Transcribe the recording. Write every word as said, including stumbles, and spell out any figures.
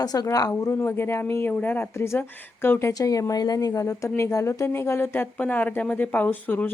सगळं आवरून वगैरे आम्ही एवढ्या रात्रीचं कवठ्याच्या यमाईला निघालो. तर निघालो तर निघालो, त्यात पण अर्ध्यामध्ये पाऊस सुरू.